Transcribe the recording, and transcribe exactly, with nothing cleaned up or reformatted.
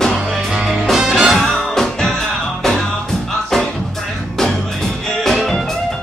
Now, now, now, I say a friend to you.